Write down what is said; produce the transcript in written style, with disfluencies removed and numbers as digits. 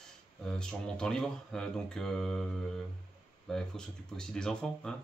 Sur mon temps libre. Donc il faut s'occuper aussi des enfants, hein.